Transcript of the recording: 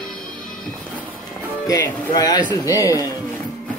Okay, dry ice is in.